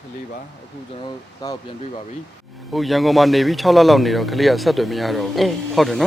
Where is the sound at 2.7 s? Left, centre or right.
Centre.